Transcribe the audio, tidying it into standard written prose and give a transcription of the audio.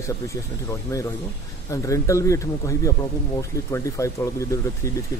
Appreciation ଏଠି ରହିବ ହିଁ ରହିବ। ଆଣ୍ଡ ରେଣ୍ଟାଲ ବି ଏଠି ମୁଁ କହିବି ଆପଣଙ୍କୁ ମୋଷ୍ଟଲି 25 ତଳକୁ ଯଦି ଗୋଟେ 3 BHK।